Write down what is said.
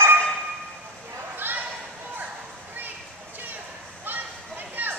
5, 4, 3, 2, 1, and go.